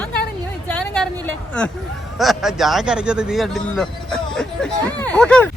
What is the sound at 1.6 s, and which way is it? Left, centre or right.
Speech, centre.